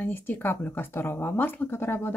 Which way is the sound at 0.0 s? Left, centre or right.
Left.